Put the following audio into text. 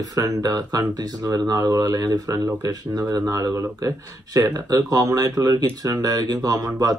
Different കൺട്രീസിൽ നിന്ന് വരുന്ന ആളുകളോ അല്ലെങ്കിൽ ഡിഫറെൻറ്റ് ലൊക്കേഷനിൽ നിന്ന് വരുന്ന ആളുകളൊക്കെ ഷെയർ. അത് കോമൺ ആയിട്ടുള്ളൊരു കിച്ചൺ ഉണ്ടായിരിക്കും, കോമൺ.